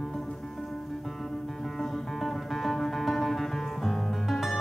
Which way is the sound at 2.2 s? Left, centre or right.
Centre.